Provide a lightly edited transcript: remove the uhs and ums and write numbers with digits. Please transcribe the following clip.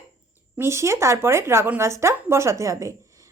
মিশিয়ে তারপরে ড্রাগন গাছটা বসাতে হবে।